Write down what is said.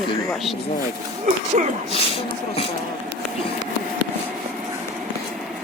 Побачення. Знаєте.